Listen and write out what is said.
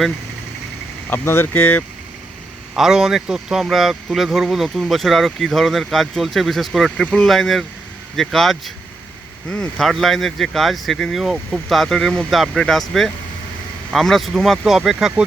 আপনাদেরকে আরও অনেক তথ্য আমরা তুলে ধরবো নতুন বছর আরও কী ধরনের কাজ চলছে, বিশেষ করে ট্রিপল লাইনের যে কাজ, থার্ড লাইনের যে কাজ, সেটি নিয়েও খুব তাড়াতাড়ির মধ্যে আপডেট আসবে। আমরা শুধুমাত্র অপেক্ষা করছি।